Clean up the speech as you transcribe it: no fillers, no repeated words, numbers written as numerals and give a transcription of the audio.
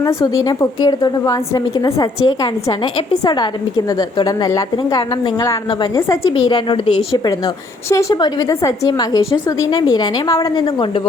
സുധീനെ പൊക്കിയെടുത്തോണ്ട് പോകാൻ ശ്രമിക്കുന്ന സച്ചിയെ കാണിച്ചാണ് എപ്പിസോഡ് ആരംഭിക്കുന്നത്. തുടർന്ന് എല്ലാത്തിനും കാരണം നിങ്ങളാണെന്ന് പറഞ്ഞ് സച്ചി ബീരാനോട് ദേഷ്യപ്പെടുന്നു. ശേഷം ഒരുവിധ സച്ചിയും മഹേഷും സുധീനെയും ബീരാനെയും അവിടെ നിന്നും കൊണ്ടുപോകും.